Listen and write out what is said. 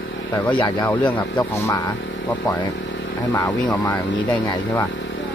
แต่ก็อยากจะเอาเรื่องกับเจ้าของหมาว่าปล่อยให้หมาวิ่งออกมาอย่างนี้ได้ไงใช่ป่ะ?